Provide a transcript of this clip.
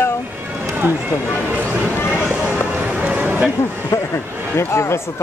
Yep, give us a